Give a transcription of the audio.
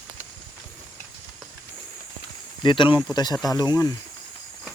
Dito naman po tayo sa talungan.